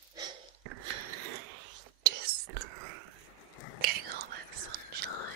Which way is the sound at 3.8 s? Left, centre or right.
Right.